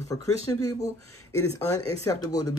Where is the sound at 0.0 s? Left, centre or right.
Centre.